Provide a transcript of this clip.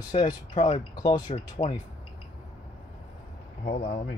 Say it's probably closer to 20. Hold on, let me.